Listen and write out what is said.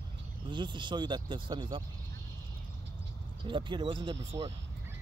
This is just to show you that the sun is up. It appeared, it wasn't there before.